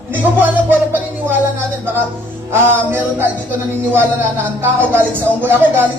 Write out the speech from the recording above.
Hindi ko po alam kung anong paniniwala natin. Baka meron tayo dito naniniwala na ang tao galing sa unggoy. Ako galing